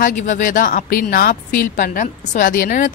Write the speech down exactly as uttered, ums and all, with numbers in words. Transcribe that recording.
Give away தான் அப்படின்னு நான் ஃபீல் பண்ணுறேன். ஸோ அது என்னென்ன.